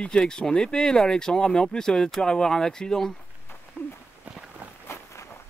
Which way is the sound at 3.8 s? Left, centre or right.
Centre.